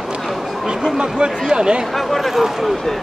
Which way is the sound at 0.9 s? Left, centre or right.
Right.